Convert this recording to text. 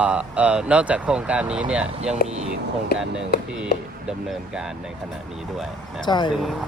นอกจากโครงการนี้เนี่ยยังมีอีกโครงการหนึ่งที่ดำเนินการในขณะนี้ด้วยนะ ใช่ ซึ่ง